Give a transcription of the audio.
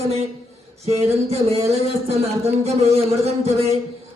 మే క్షీరంచ మే లయస్స మార్గంచ మే అమృతంచ మే.